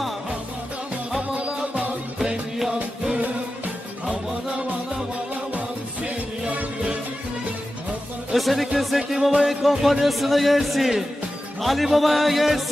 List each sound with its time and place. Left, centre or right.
4.0 s music: right
8.3 s speech: centre